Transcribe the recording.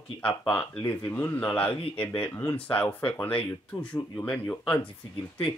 Ki ap leve moun nan lari, enben moun sa yo fè konnen yo toujou yo menm yo an difikilte.